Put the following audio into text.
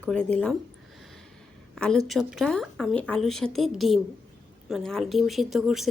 করে দিলাম। আলুর চপটা আমি আলুর সাথে ডিম, মানে ডিম সিদ্ধ করছি।